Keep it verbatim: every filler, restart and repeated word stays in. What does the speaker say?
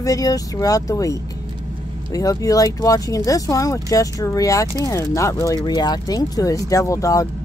Videos throughout the week. We hope you liked watching this one with Jester reacting and not really reacting to his devil dog.